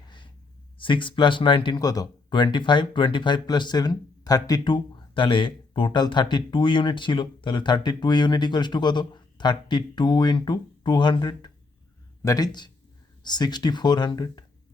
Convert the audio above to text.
6 plus 19 কত? 25। 25 plus 7, 32। তাহলে total 32 unit ছিল। তাহলে 32 unit equals to কত? 32 into 200, that is 6400।